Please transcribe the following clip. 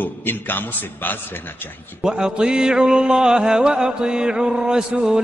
ان کاموں سے باز رہنا چاہیے۔ وأطيعوا الله وأطيعوا الرسول۔